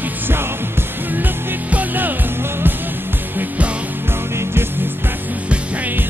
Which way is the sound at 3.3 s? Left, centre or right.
Right.